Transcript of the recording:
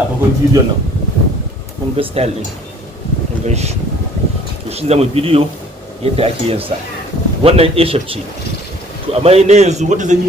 A farkon bidiyon nan kun ga style ɗin, kun gan shi. To shi zama bidiyo yadda ake yin sa. Wannan A ce. To amma na yanzu wanda zan yi.